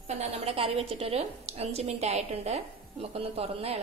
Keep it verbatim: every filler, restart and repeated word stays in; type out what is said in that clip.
അപ്പം എന്താ നമ്മുടെ കറി വെച്ചിട്ടൊരു അഞ്ച് മിനിറ്റ് ആയിട്ടുണ്ട്. നമുക്കൊന്ന് തുറന്ന്.